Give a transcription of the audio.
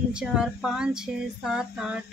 4 5 6 7 8।